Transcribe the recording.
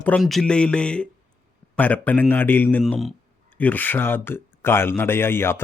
മലപ്പുറം ജില്ലയിലെ പരപ്പനങ്ങാടിയിൽ നിന്നും ഇർഷാദ് കാൽനടയായി യാത്ര.